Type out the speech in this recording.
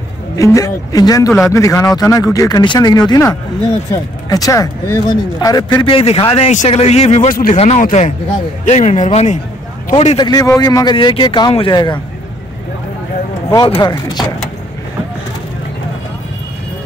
Engine तो लाजमी दिखाना होता है ना, क्योंकि कंडीशन देखनी होती है ना। इंजन अच्छा है, अच्छा है। अरे फिर भी एक दिखा दें इस शक्ल, ये व्यूवर्स को दिखाना होता है। एक मिनट मेहरबानी, थोड़ी तकलीफ होगी मगर ये कि काम हो जाएगा। बहुत अच्छा।